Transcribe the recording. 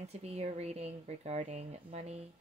To be your reading regarding money,